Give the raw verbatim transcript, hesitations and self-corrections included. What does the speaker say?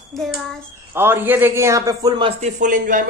देवास। और ये देखिए यहाँ पे फुल मस्ती, फुल एंजॉयमेंट।